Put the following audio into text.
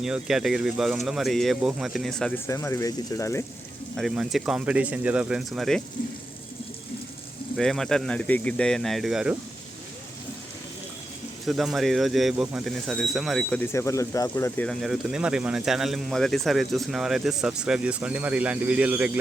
New category విభాగంలో మరి ఏ బహుమతిని సాధిస్తే మరి వేచి చూడాలి. మరి మంచి కాంపిటీషన్ జత ఫ్రెండ్స్. మరి రేమట నడిపి గిడ్డయ్య నాయుడు గారు. చూద్దాం మరి ఈరోజు ఏ బహుమతిని సాధిస్తే. మరి కొద్దిసేపట్లో డ్రా కూడా తీయడం జరుగుతుంది. మరి మన ఛానల్ని మొదటిసారి చూస్తున్న వారైతే సబ్స్క్రైబ్ చేసుకోండి. మరి ఇలాంటి వీడియోలు రెగ్యులర్.